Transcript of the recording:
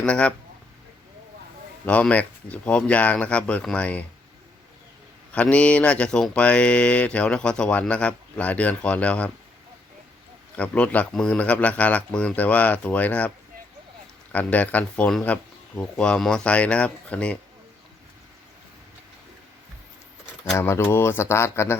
นะครับ ล้อแม็กพร้อมยางนะครับ เบิกใหม่ คันนี้น่าจะส่งไปแถวนครสวรรค์นะครับ หลายเดือนก่อนแล้วครับ กับรถหลักหมื่นนะครับ ราคาหลักหมื่นแต่ว่าสวยนะครับ กันแดดกันฝนครับ ถูกกว่ามอไซค์นะครับคันนี้ มาดูสตาร์ทกันนะ